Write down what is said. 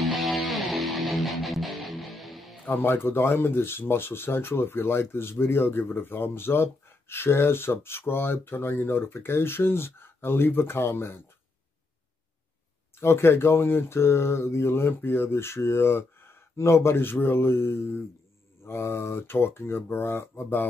I'm Michael Diamond. This is Muscle Central. If you like this video, give it a thumbs up, share, subscribe, turn on your notifications, and leave a comment. Okay, going into the Olympia this year, nobody's really talking about